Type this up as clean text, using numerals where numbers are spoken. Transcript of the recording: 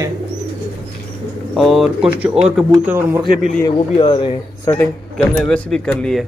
और कुछ और कबूतर और मुर्गे भी लिए, वो भी आ रहे हैं। सेटिंग कि हमने वैसे भी कर ली है।